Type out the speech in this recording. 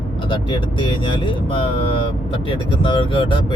അത് തട്ടിയെടുത്ത് കഴിഞ്ഞാൽ തട്ടിയെടുക്കുന്നവർക്ക്.